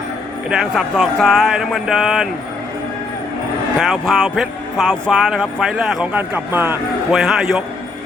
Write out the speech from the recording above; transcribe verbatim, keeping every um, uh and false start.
ไอ้แดงสับศอกซ้ายน้ำเงินเดิน แพรวพราวเพชรพราวฟ้านะครับ ไฟต์แรกของการกลับมามวยห้ายก